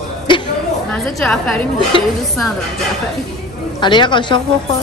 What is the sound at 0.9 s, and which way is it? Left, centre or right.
Speech, centre.